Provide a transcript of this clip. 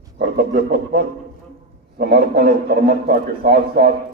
कर्तव्य पथ पर समर्पण और कर्मठता के साथ साथ।